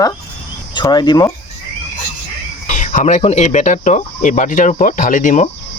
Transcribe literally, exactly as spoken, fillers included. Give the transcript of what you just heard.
ছড়াই দিব। আমরা এখন এই ব্যাটারটা এই বাটিটার উপর ঢালে দিব।